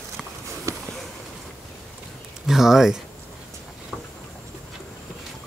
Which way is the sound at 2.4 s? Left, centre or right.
Centre.